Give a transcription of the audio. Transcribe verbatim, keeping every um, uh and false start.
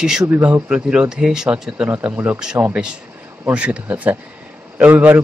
শিশু বিবাহ প্রতিরোধে সচেতনতামূলক সমাবেশ অনুষ্ঠিত হয়েছে। রবিবার।